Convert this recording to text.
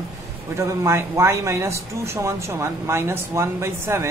ওইটা হবে Y minus two সমান সমান -1/7।